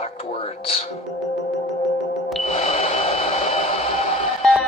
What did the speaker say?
Words.